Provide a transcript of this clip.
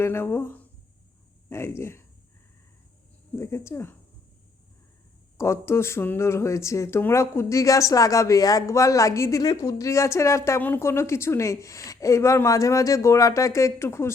নেব। এই যে দেখেছ কত সুন্দর হয়েছে। তোমরা কুঁদরি গাছ লাগাবে, একবার লাগিয়ে দিলে কুঁদরি গাছের আর তেমন কোনো কিছু নেই। এইবার মাঝে মাঝে গোড়াটাকে একটু খুব।